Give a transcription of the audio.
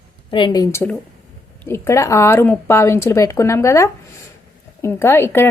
2 ఇంచులు. ఇక్కడ 6.75 ఇంచులు పెట్టుకున్నాం కదా. ఇంకా ఇక్కడ